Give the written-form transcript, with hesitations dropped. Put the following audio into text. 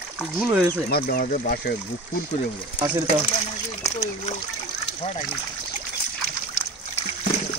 ভুল হয়েছে। মাঝে মাঝে বাসে গুপুর করে। আসলে তো।